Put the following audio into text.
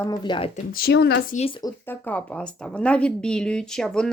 Замовляйте. Ще у нас є от така паста. Вона відбілююча, вона.